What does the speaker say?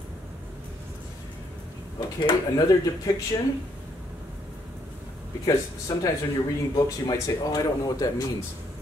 Okay, another depiction, because sometimes when you're reading books, you might say, oh, I don't know what that means.